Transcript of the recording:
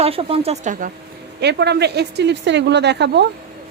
650 টাকা। এরপর আমরা এসটি লিপসের এগুলো দেখাবো।